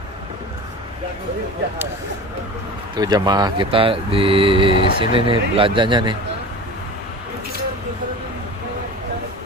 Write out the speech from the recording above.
Itu jamaah kita di sini nih belanjanya nih.